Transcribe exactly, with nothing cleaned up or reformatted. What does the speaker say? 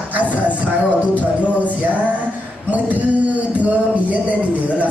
อาสาสาวตุถอยเสีย มือถือเดือมีเย็นได้มีเหนือละ。